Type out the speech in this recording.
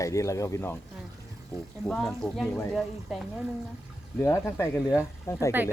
ดีแล้วก็พี่น้อง ปลูกนั่นปลูกนี่ไว้ ยังเหลืออีกแต่งน้อยนึงนะ เหลือทั้งใต้ก็เหลือทั้งใต้ก็เหลือ